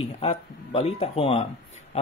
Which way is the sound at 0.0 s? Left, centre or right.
Left.